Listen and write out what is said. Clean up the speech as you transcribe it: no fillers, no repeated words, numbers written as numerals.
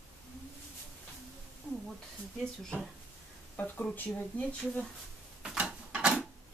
Вот здесь уже подкручивать нечего.